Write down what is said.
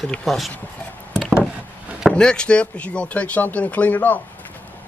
As possible. Next step is you're going to take something and clean it off.